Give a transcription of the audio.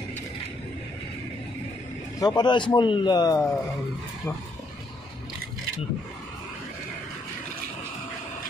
So, para small, no?